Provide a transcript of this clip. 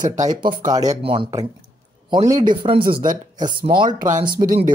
A type of cardiac monitoring. Only difference is that a small transmitting